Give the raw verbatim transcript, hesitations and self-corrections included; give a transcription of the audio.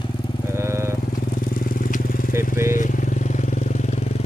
Eh, P P.